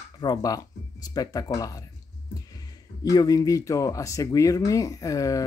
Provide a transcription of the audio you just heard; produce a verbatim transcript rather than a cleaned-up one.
Roba spettacolare. Io vi invito a seguirmi. Eh,